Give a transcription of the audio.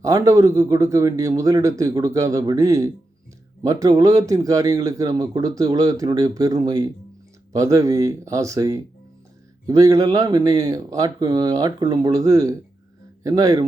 ஆண்டவருக்கு கொடுக்க வேண்டிய முதலிடத்தை கொடுக்காதபடி மற்ற உலகத்தின் காரியங்களுக்கு நம்ம கொடுத்து உலகத்தினுடைய பெருமை, பதவி, ஆசை இவைகளெல்லாம் என்னை ஆட்கொள்ளும் பொழுது என்ன ஆயிரும்?